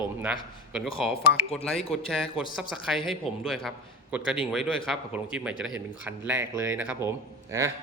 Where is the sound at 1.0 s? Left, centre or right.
Centre.